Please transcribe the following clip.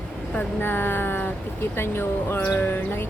Pag nakikita nyo or nakikita